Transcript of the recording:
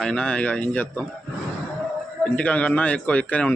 అయినా ఇక ఏం చేస్తాం, ఇంటికన్నా ఎక్కువ ఇక్కడే.